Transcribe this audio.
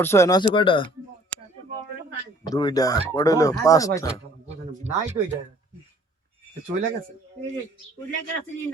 এনে আছে কয়টা? দুইটা। কয়টা হইলো? পাঁচটা। নাই তো, এটা চলে গেছে।